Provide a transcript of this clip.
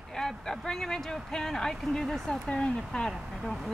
I bring them into a pen. I can do this out there in the paddock. I don't really.